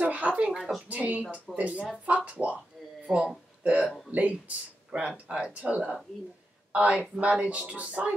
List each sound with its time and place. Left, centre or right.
0.0 s a sound: right
0.6 s speech: centre
0.8 s speech: right
3.1 s speech: centre